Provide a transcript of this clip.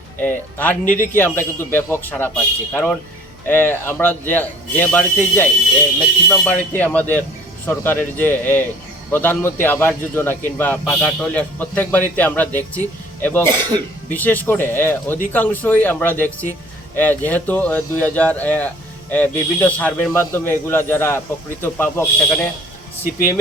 তার নিরিখে আমরা কিন্তু ব্যাপক সাড়া পাচ্ছি। কারণ আমরা যে যে বাড়িতেই যাই, ম্যাক্সিমাম বাড়িতে আমাদের সরকারের যে প্রধানমন্ত্রী আবাস যোজনা কিংবা পাকা টয়লেট প্রত্যেক বাড়িতে আমরা দেখছি এবং বিশেষ করে অধিকাংশই আমরা দেখছি, যেহেতু 2000 বিভিন্ন সার্ভের মাধ্যমে এগুলা যারা প্রকৃত প্রাপক, সেখানে সিপিএম।